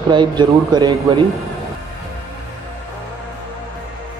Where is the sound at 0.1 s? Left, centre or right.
Centre.